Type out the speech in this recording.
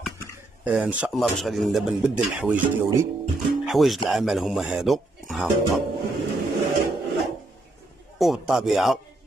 ان شاء الله باش غادي دابا نبدل الحوايج ديالي، حوايج العمل هما هادو، ها هما. وبالطبيعه.